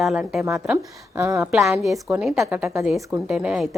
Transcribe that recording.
చేయాలంటే మాత్రం ప్లాన్ చేసుకొని టకటక చేసుకుంటేనే అయితే.